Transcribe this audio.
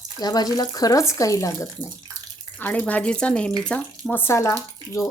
या भाजीला खरंच काही लागत नाही. आणि भाजीचा नेहमीचा मसाला जो.